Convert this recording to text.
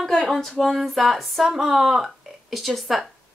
I'm going on to ones that some are, it's just that